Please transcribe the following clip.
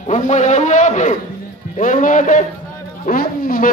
උන්ව යවුවා අපි. ඒ වුණාට උන්.